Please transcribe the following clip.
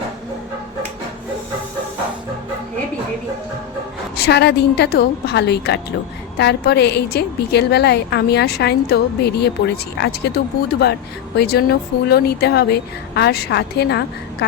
Heavy heavy. সারা দিনটা তো ভালোই কাটলো। তারপরে এই যে বিকেলবেলায় আমি আর সায়ন্ত বেরিয়ে পড়েছি। আজকে তো বুধবার, ওই জন্য ফুলও নিতে হবে, আর সাথে না।